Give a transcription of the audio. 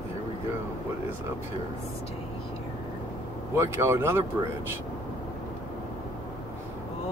Here we go. What is up here? Stay here. What? Oh, another bridge.